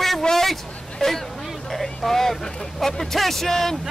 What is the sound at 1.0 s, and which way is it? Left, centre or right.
Speech, centre.